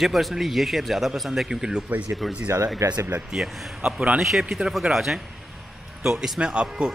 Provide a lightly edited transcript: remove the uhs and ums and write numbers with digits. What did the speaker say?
मुझे पर्सनली ये शेप ज़्यादा पसंद है क्योंकि लुक वाइज ये थोड़ी सी ज़्यादा एग्रेसिव लगती है। अब पुराने शेप की तरफ अगर आ जाएँ तो इसमें आपको